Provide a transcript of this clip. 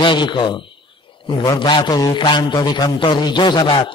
Gerico. Ricordatevi il canto dei cantori di Giosabat.